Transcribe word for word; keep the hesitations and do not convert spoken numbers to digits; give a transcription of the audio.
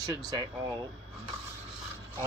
Shouldn't say all.